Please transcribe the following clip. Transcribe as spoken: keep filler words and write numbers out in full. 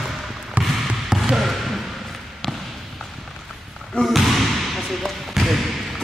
C'est bon.